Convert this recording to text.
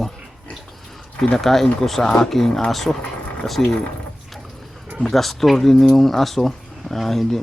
Pinakain ko sa aking aso kasi magasto din yung aso, hindi.